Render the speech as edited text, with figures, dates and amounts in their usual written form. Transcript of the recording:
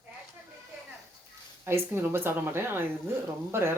Ice cream ரொம்ப சாப்பிட மாட்டேன். ஆனால் இது வந்து ரொம்ப ரேராக.